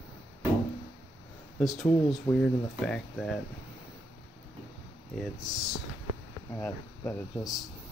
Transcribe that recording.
This tool is weird in the fact that it just